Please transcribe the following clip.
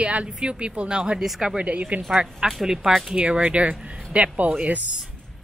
A few people now have discovered that you can actually park here where their depot is.